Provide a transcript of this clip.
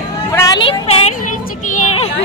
पुरानी फ्रेंड मिल चुकी है।